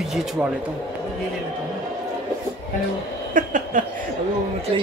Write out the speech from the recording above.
ये छुड़ा लेता हूँ, ये ले लेता हूँ। अभी वो मतलब।